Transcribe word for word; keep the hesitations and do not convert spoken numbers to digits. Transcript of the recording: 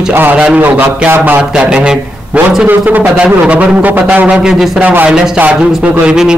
कुछ आ रहा नहीं होगा, क्या बात कर रहे हैं। बहुत से दोस्तों को पता भी होगा, पर उनको पता होगा कि जिस तरह वायरलेस चार्जिंग उसमें कोई भी नहीं।